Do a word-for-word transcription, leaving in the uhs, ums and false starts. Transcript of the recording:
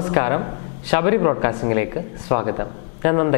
നമസ്കാരം, ശബരി ബ്രോഡ്കാസ്റ്റിംഗിലേക്ക് സ്വാഗതം. ഞാൻ നന്ദ.